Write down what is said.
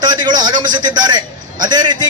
ಭಕ್ತಾದಿಗಳು ಆಗಮಿಸುತ್ತಿದ್ದಾರೆ. ಅದೇ ರೀತಿ.